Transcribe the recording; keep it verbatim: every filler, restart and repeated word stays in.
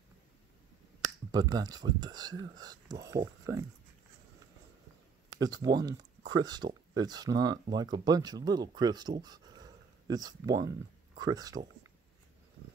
But that's what this is, the whole thing. It's one crystal. It's not like a bunch of little crystals. It's one crystal.